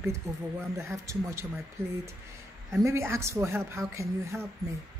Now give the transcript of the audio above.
Bit overwhelmed, I have too much on my plate, and maybe ask for help. How can you help me?